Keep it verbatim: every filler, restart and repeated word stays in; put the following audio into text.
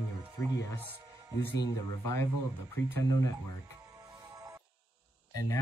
Your three D S using the revival of the Pretendo Network. And now.